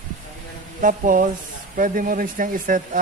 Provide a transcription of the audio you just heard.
Tapos, pwede mo rin siyang iset.